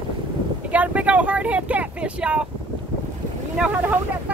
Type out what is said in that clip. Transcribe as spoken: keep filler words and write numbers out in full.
You got a big old hardhead catfish, y'all. You know how to hold that.